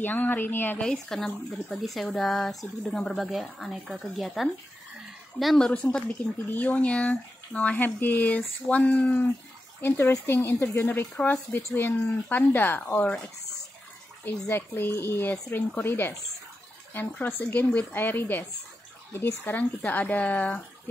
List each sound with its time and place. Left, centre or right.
0.0 s speech: left
0.7 s speech: centre
5.6 s speech: centre
14.2 s speech: left